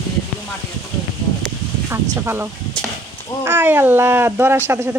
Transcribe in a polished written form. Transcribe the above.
আচ্ছা ভালো। আয় আল্লাহ, ধরার সাথে সাথে।